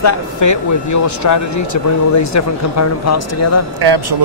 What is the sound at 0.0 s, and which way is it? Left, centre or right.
Speech, left.